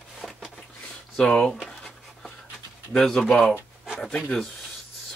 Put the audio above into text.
So there's about, I think there's